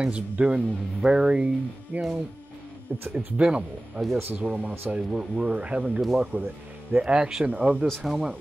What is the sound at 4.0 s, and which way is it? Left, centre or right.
Speech, right.